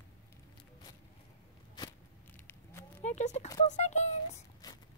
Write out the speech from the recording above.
You have just a couple seconds.